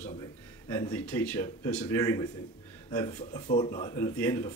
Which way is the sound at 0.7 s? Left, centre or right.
Centre.